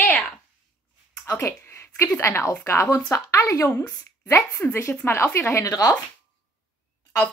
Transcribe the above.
Yeah! Okay, es gibt jetzt eine Aufgabe und zwar alle Jungs setzen sich jetzt mal auf ihre Hände drauf. Auf